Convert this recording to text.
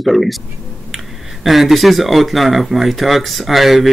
And this is the outline of my talks. I will